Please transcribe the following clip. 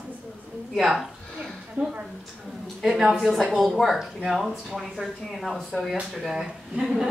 Yeah. It now feels like old work, you know? It's 2013, that was so yesterday.